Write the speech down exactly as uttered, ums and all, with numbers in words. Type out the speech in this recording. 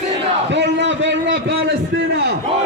Wolna, wolna Palestyna!